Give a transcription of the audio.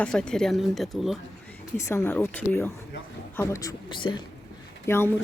Kafeteryanın önünde dolu. İnsanlar oturuyor. Hava çok güzel. Yağmur.